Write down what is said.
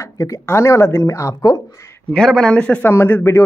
क्योंकि आने वाला दिन में आपको घर बनाने से संबंधित वीडियो।